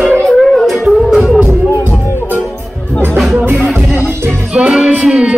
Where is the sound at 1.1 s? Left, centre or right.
Centre.